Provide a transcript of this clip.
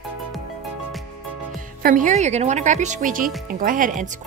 From here, you're going to want to grab your squeegee and go ahead and